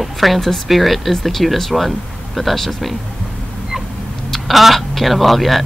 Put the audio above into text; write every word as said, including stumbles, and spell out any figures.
Francis Spirit is the cutest one, but that's just me. Ah, can't evolve yet.